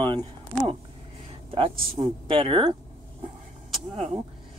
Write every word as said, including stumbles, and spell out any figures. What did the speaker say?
Oh, that's better. Oh.